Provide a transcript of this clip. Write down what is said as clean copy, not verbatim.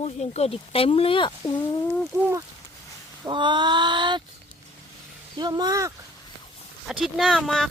ยังเกิดอีกเต็มเลยอ่ะโอ้กูมา ว้า เยอะมาก อาทิตย์หน้ามา